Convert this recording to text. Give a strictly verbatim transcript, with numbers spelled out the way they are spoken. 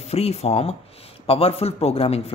Free form, powerful programming.